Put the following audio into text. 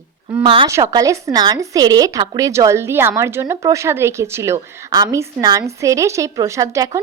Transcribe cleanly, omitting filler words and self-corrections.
মা সকালে স্নান সেরে ঠাকুরের জল দিয়ে আমার জন্য প্রসাদ রেখেছিল। আমি স্নান সেরে সেই প্রসাদটা এখন।